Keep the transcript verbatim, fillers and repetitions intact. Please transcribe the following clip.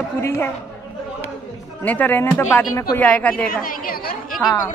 पूरी है, नहीं तो रहने तो बाद में कोई आएगा देगा। हाँ।